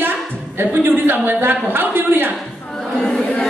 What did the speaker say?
React? Hebu jiuliza mwenzako, how do you react?